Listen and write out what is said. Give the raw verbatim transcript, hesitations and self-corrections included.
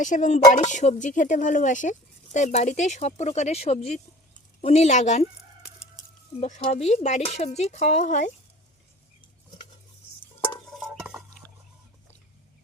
এবং বাড়ির সবজি খেতে ভালোবাসে, তাই বাড়িতেই সব প্রকারের সবজি উনি লাগান, সবই বাড়ির সবজি খাওয়া হয়।